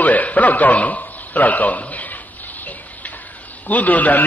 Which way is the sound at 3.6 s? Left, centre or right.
Left.